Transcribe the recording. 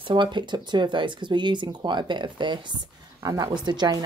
So I picked up two of those because we're using quite a bit of this, and that was the Jane